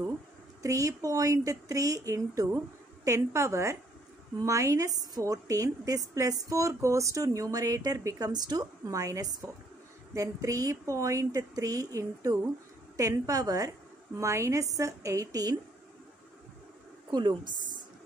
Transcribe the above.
3.3 into 10 power minus 14. This plus 4 goes to numerator, becomes to minus 4. Then 3.3 into 10 power minus 18 coulombs.